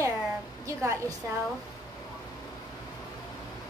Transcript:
There, you got yourself.